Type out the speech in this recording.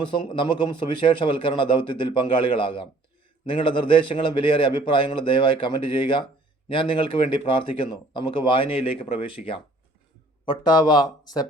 നമുക്കും സുവിശേഷവൽക്കരണ ദൗത്യത്തിൽ പങ്കാളികളാകാം. നിങ്ങളുടെ നിർദ്ദേശങ്ങളും വിലയേറിയ അഭിപ്രായങ്ങളും ദയവായി കമൻറ്റ് ചെയ്യുക. ഞാൻ നിങ്ങൾക്ക് വേണ്ടി പ്രാർത്ഥിക്കുന്നു. നമുക്ക് വായനയിലേക്ക് പ്രവേശിക്കാം. ഒട്ടാവ,